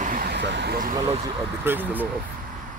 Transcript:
The genealogy of the kings Praise the Lord. Of.